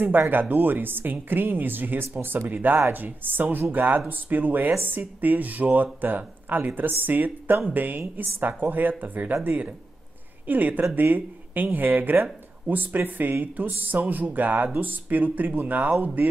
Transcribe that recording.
Desembargadores em crimes de responsabilidade são julgados pelo STJ. A letra C também está correta, verdadeira. E letra D, em regra, os prefeitos são julgados pelo Tribunal de